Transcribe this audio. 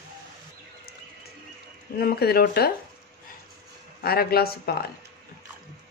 നമുക്കിതിലോട്ട് അര ഗ്ലാസ് പാൽ.